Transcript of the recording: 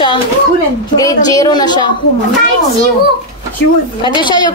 Grade 0 na siya. Katyusha, you.